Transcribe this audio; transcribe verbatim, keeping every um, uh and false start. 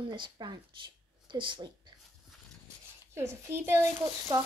On this branch to sleep. Here was a three billy goats gruff.